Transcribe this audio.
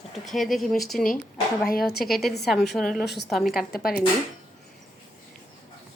একটু খেয়ে দেখি মিষ্টি নেই। আপনার ভাইয়া হচ্ছে কেটে দিছে, আমি শরীর অসুস্থ, আমি কাটতে পারিনি।